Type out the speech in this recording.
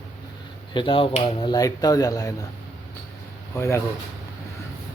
সেটাও করে না, লাইটটাও জ্বালায় না। ওই দেখো।